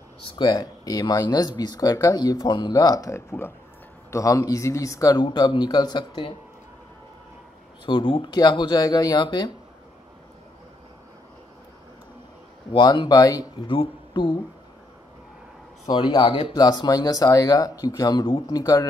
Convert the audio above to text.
Square, a minus b square का ये formula आता है पूरा। तो हम इजीली इसका रूट अब निकाल सकते हैं। सो रूट क्या हो जाएगा यहाँ पे 1/√2, सॉरी आगे प्लस माइनस आएगा क्योंकि हम रूट निकाल।